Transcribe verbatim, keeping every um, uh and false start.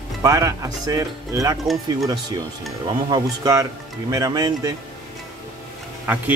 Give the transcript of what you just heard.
Para hacer la configuración, señores. Vamos a buscar primeramente aquí.